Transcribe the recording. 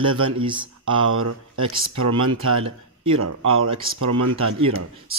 11 is our experimental error, our experimental error.